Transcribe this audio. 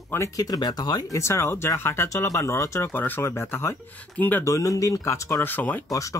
অনেক ক্ষেত্রে ব্যথা হয়। এছাড়াও যারা হাঁটাচলা বা নড়াচড়া করার সময় ব্যথা হয় কিংবা দৈনন্দিন কাজ করার সময় কষ্ট।